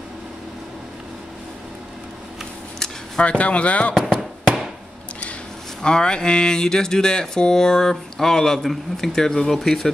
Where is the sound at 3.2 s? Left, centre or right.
Left.